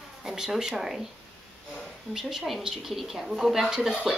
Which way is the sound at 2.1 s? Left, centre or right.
Centre.